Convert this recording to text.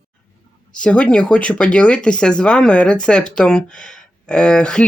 Сьогодні хочу поділитися з вами рецептом.